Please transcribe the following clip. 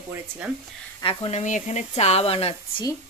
পড়েছিলাম। এখন আমি এখানে চা বানাচ্ছি।